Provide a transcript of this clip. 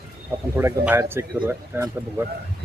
आपण थोडं एकदा बाहेर चेक करूया, त्यानंतर बघूया.